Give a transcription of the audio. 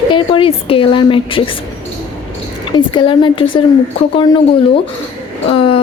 এরপরে scalar matrix. Scalar ম্যাট্রিক্সের মুখ্য কর্ণগুলো।